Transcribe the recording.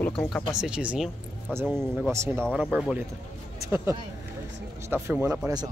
Colocar um capacetezinho, fazer um negocinho da hora, borboleta. A gente tá filmando, aparece.